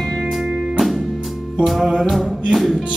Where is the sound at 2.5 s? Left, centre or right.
Centre.